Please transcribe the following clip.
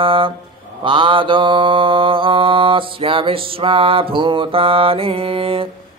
पादोऽस्य विश्वाभूतानि।